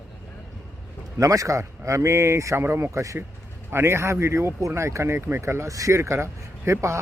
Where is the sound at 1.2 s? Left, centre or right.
Right.